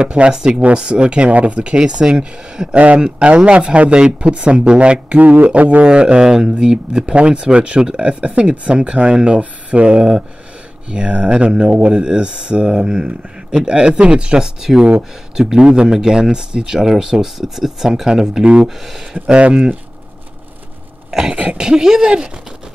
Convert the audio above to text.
Plastic was came out of the casing. I love how they put some black goo over the points where it should. I think it's some kind of yeah, I don't know what it is. I think it's just to glue them against each other, so it's some kind of glue. Can you hear that?